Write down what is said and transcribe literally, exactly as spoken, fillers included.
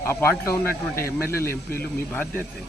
ఆ పార్టీలో ఉన్నటువంటి ఎమ్మెల్యేలు, ఎంపీలు మీ బాధ్యత.